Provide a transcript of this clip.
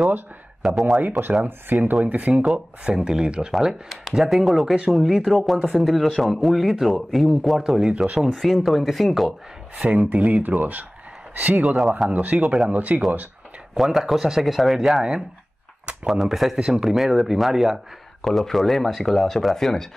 La pongo ahí, pues serán 125 centilitros, ¿vale? Ya tengo lo que es un litro. ¿Cuántos centilitros son? Un litro y un cuarto de litro. Son 125 centilitros. Sigo trabajando, sigo operando, chicos. ¿Cuántas cosas hay que saber ya, eh? Cuando empezasteis en primero de primaria con los problemas y con las operaciones.